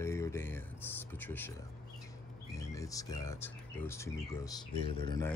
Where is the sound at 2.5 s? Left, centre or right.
Centre.